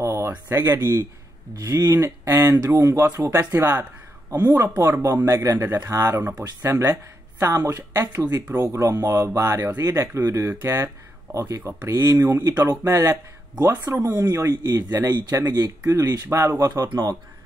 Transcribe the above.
A szegedi Gin and Rum Gastro Fesztivált. A Móra Parkban megrendezett háromnapos szemle számos exkluzív programmal várja az érdeklődőket, akik a prémium italok mellett gasztronómiai és zenei csemegék közül is válogathatnak.